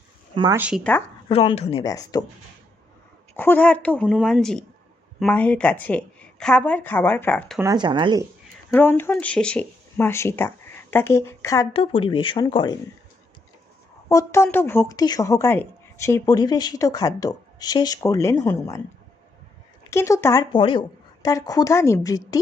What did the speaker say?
মা সীতা রন্ধনে ব্যস্ত। ক্ষুধার্ত হনুমানজি মায়ের কাছে খাবার খাওয়ার প্রার্থনা জানালে রন্ধন শেষে মা সীতা তাকে খাদ্য পরিবেশন করেন। অত্যন্ত ভক্তি সহকারে সেই পরিবেশিত খাদ্য শেষ করলেন হনুমান, কিন্তু তারপরেও তার ক্ষুধা নিবৃত্তি।